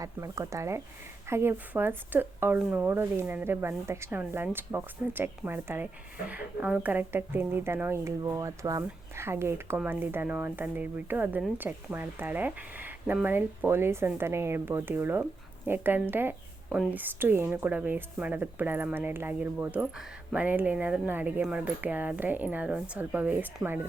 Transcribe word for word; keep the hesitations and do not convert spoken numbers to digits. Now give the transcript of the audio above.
ಮಾಡ್ಕೋತಾಳೆ. ಹಾಗೆ ಫಸ್ಟ್ ಅವಳು ನೋಡೋದೇನೆಂದರೆ, ಬಂದ ತಕ್ಷಣ ಅವ್ನ ಲಂಚ್ ಬಾಕ್ಸ್ನ ಚೆಕ್ ಮಾಡ್ತಾಳೆ. ಅವನು ಕರೆಕ್ಟಾಗಿ ತಿಂದಿದ್ದಾನೋ ಇಲ್ವೋ ಅಥವಾ ಹಾಗೆ ಇಟ್ಕೊಂಬಂದಿದ್ದಾನೋ ಅಂತಂದು ಹೇಳ್ಬಿಟ್ಟು ಅದನ್ನು ಚೆಕ್ ಮಾಡ್ತಾಳೆ. ನಮ್ಮ ಮನೇಲಿ ಪೊಲೀಸ್ ಅಂತಲೇ ಹೇಳ್ಬೋದು ಇವಳು. ಯಾಕಂದರೆ ಒಂದಿಷ್ಟು ಏನು ಕೂಡ ವೇಸ್ಟ್ ಮಾಡೋದಕ್ಕೆ ಬಿಡಲ್ಲ. ಮನೇಲಾಗಿರ್ಬೋದು, ಮನೇಲಿ ಏನಾದರೂ ನಾನು ಅಡುಗೆ ಮಾಡಬೇಕಾದ್ರೆ ಏನಾದರೂ ಒಂದು ಸ್ವಲ್ಪ ವೇಸ್ಟ್ ಮಾಡಿದರೆ.